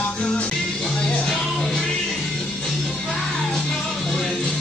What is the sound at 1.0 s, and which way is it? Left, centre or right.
Music, left.